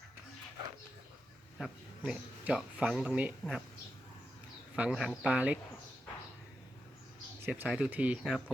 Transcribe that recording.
ครับเนี่ยเจาะฝังตรงนี้นะครับ ฝังหางปลาเล็ก เสียบสาย 2T นะครับ